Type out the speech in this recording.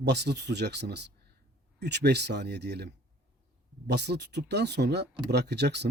Basılı tutacaksınız. 3-5 saniye diyelim. Basılı tuttuktan sonra bırakacaksınız.